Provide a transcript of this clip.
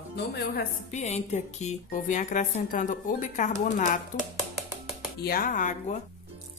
No meu recipiente aqui, vou vir acrescentando o bicarbonato e a água.